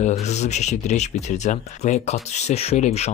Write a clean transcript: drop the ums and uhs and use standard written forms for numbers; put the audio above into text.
Hızlı bir şekilde direkt bitireceğim. Ve kaktüste şöyle bir şans.